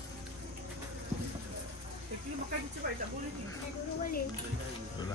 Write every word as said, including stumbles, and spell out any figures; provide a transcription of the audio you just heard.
Tapi makan cepat tak boleh ni. Boleh.